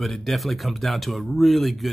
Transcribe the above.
But it definitely comes down to a really good